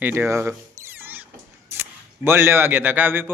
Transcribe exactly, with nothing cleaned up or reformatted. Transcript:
એ બોલ લેવા ગયા તા કા વિપુ?